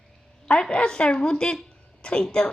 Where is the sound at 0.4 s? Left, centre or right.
Centre.